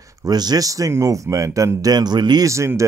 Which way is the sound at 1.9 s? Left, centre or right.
Right.